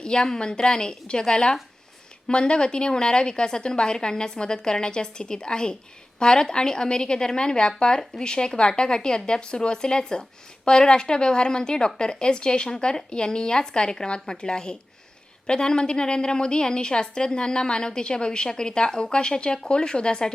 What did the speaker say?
या मंत्राने जगाला मंद गतीने होणाऱ्या विकासातून बाहेर काढण्यास मदत करण्याच्या स्थितीत आहे. भारत आणि अमेरिकेदरम्यान व्यापारविषयक वाटाघाटी अद्याप सुरू असल्याचं परराष्ट्र व्यवहार मंत्री डॉक्टर एस जयशंकर यांनी याच कार्यक्रमात म्हटलं आहे. प्रधानमंत्री नरेंद्र मोदी यांनी शास्त्रज्ञांना मानवतेच्या भविष्याकरिता अवकाशाच्या खोल शोधासाठी.